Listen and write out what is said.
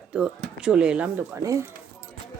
তো চলে এলাম দোকানে।